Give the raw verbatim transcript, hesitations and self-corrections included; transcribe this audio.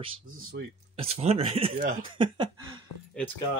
This is sweet. It's fun, right? Yeah. It's got.